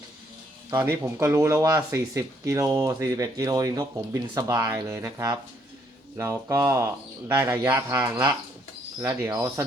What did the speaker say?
ตอนนี้ผมก็รู้แล้วว่า 40 กิโล 41 กิโลนี่นกผมบินสบายเลยนะครับ เราก็ได้ระยะทางละ แล้วเดี๋ยวส